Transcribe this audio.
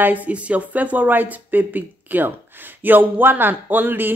Guys, it's your favorite baby girl, your one and only.